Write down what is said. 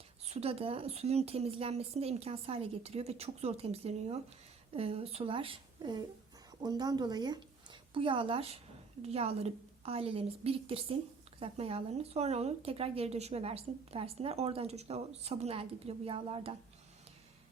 Suda da suyun temizlenmesini de imkansız hale getiriyor ve çok zor temizleniyor sular. Ondan dolayı bu yağları aileleriniz biriktirsin, kızartma yağlarını. Sonra onu tekrar geri dönüşüme versinler. Oradan çocuklar o sabun elde ediliyor bu yağlardan.